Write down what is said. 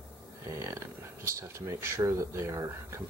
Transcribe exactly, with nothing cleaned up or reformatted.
And just have to make sure that they are